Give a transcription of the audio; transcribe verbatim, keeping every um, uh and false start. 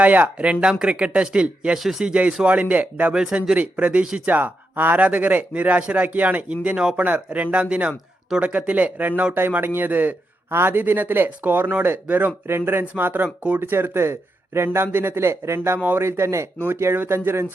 രണ്ടാം ക്രിക്കറ്റ് ടെസ്റ്റിൽ Yashasvi ജയ്സ്വാളിന്റെ double century പ്രതീക്ഷിച്ച ആരാധകരെ നിരാശരാക്കിയാണ് ഇന്ത്യൻ ഓപ്പണർ രണ്ടാം ദിനം തുടക്കത്തിലെ റണ്ണൌട്ടായി മടങ്ങിയത്. ആദ്യ ദിനത്തിലെ സ്കോറിനോട് വെറും രണ്ട് റൺസ് മാത്രം കൂട്ടിച്ചേർത്ത് രണ്ടാം ദിനത്തിലെ രണ്ടാം ഓവറിൽ തന്നെ നൂറ്റി എഴുപത്തഞ്ച് റൺസ്.